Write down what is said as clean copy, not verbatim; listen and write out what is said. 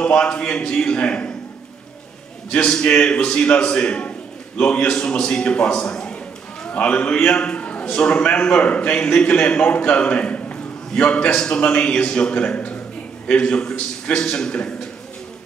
पांचवी इंजील हैं जिसके वसीला से लोग यीशु मसीह के पास आए। Hallelujah. So remember, कहीं लिख लें, नोट कर लें, your testimony is your character, is your Christian character.